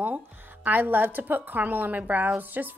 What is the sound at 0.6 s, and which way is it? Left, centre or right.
A woman's voice, right.